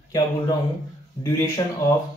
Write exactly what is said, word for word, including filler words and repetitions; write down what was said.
क्या बोल रहा हूं? Duration of.